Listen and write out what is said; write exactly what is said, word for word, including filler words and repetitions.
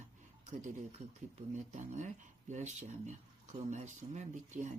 그들이 그 기쁨의 땅을 멸시하며 그 말씀을 믿지.